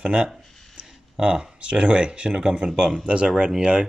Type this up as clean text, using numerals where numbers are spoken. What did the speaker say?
Finette. Ah, straight away. Shouldn't have gone from the bottom. There's our red and yellow.